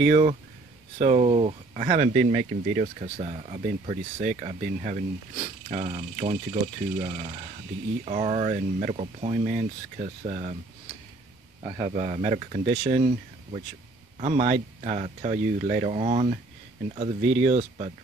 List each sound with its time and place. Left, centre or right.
0.0 s speech: right
11.6 s speech: centre